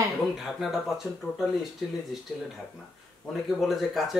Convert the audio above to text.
এবং ঢাকনাটা পাচ্ছেন টোটালি স্টিলের ঢাকনা। অনেকে বলে যে কাঁচের।